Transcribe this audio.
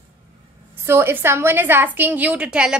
So if someone is asking you to tell